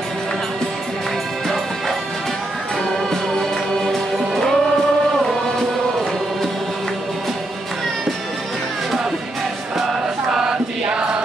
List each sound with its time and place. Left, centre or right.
3.9 s music: centre
10.3 s choir: centre